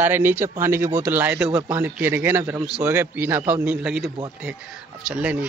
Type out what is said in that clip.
अरे नीचे पानी की बोतल लाए थे, ऊपर पानी पीने गए ना, फिर हम सो गए, पीना था, नींद लगी थी बहुत तेज। अब चल रहे नीचे।